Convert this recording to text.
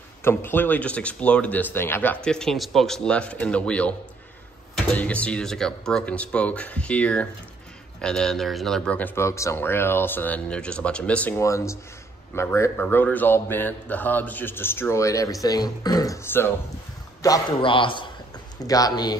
Completely just exploded this thing. I've got 15 spokes left in the wheel. So you can see there's like a broken spoke here, and then there's another broken spoke somewhere else, and then there's just a bunch of missing ones. My rotor's all bent, the hub's just destroyed, everything. So Dr. Roth got me.